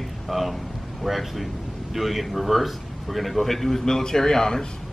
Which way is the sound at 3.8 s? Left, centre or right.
Centre.